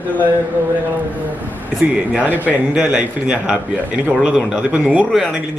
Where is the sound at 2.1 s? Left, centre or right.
Centre.